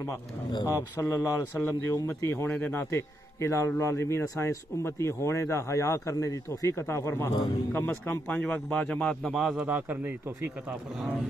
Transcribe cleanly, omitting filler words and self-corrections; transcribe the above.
آپ صلی اللہ علیہ وسلم دی امتی ہونے دے ناطے الہ العالمین اساں اس امتی ہونے دا حیا کرنے دی توفیق عطا فرما۔ کم از کم پنج وقت با جماعت نماز ادا کرنے دی توفیق عطا فرما۔